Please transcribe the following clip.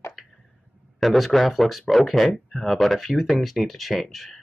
Now this graph looks okay, but a few things need to change.